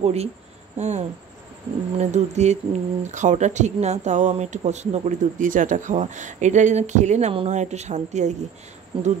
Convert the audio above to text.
করি। হ্যাঁ, মানে দুধ দিয়ে খাওয়াটা ঠিক না, তাও আমি একটু পছন্দ করি দুধ দিয়ে চাটা খাওয়া। এটা যেন খেলে না মনে হয় একটু শান্তি আর কি। দুধ।